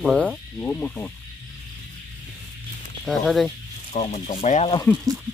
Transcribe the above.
Lửa. Gốm mất rồi. Rồi thôi đi. Con mình còn bé lắm.